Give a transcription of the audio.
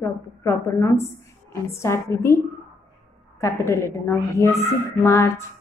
proper nouns and start with the capital letter. Now here see March.